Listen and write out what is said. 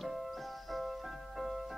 (no speech)